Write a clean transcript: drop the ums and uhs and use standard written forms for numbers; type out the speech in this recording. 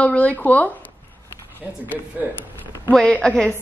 Really cool? Yeah, it's a good fit. Wait, okay.